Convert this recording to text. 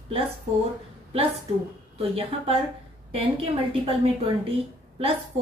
+ 4 + 2। तो यहाँ पर 10 के मल्टीपल में 20 + 4।